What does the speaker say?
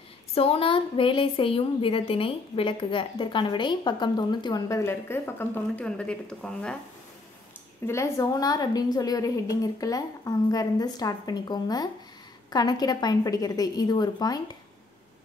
Sonar வேலை செய்யும் விதத்தினை விளக்குக. இதற்கான விடை பக்கம் 99 இருக்குது. பக்கம் 99 எடுத்துக்கோங்க. இதில் சோனார் அப்படின்னு சொல்லி ஒரு ஹெட்டிங் இருக்குல்ல, அங்கேருந்து ஸ்டார்ட் பண்ணிக்கோங்க. கணக்கிட பயன்படுகிறது, இது ஒரு பாயிண்ட்.